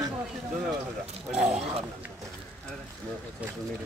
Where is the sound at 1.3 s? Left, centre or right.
Centre.